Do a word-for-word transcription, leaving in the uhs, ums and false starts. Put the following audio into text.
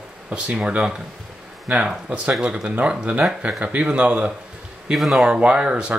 of Seymour Duncan. Now, let's take a look at the, the neck pickup. Even though the, even though our wires are